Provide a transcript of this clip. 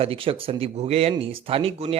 अधीक्षक संदीप घुगे यांनी स्थानिक गुन्हे.